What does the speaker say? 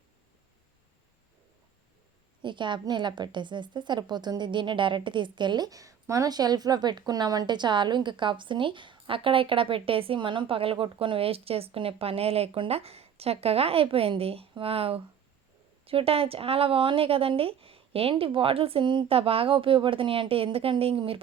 ఈ క్యాప్ని ఇలా పెట్టేసేస్తే సరిపోతుంది. దీన్ని డైరెక్ట్ తీసుకెళ్ళి మనం షెల్ఫ్లో పెట్టుకున్నామంటే చాలు. ఇంకా కప్స్ని అక్కడ ఇక్కడ పెట్టేసి మనం పగలగొట్టుకొని వేస్ట్ చేసుకునే పనే లేకుండా చక్కగా అయిపోయింది. వావ్, చూడటానికి చాలా బాగున్నాయి కదండి. ఏంటి బాటిల్స్ ఇంత బాగా ఉపయోగపడుతున్నాయి అంటే ఎందుకండి ఇంక మీరు.